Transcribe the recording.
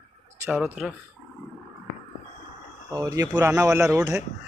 चारों तरफ। और ये पुराना वाला रोड है।